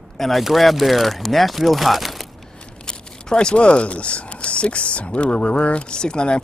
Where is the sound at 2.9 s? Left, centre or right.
Centre.